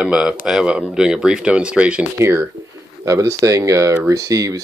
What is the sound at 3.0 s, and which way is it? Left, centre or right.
Speech, right.